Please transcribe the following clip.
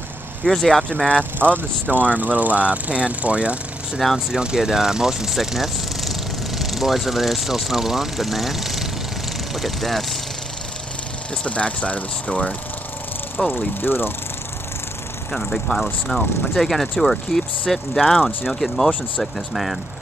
Here's the aftermath of the storm. A little pan for you. Sit down so you don't get motion sickness. The boys over there still snowblowing. Good man. Look at this. Just the backside of the store. Holy doodle. It's kind of a big pile of snow. I'm gonna take you on a tour. Keep sitting down so you don't get motion sickness, man.